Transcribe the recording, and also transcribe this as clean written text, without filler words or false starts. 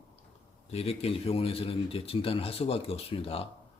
이렇게 이제 병원에서는 이제 진단을 할 수밖에 없습니다.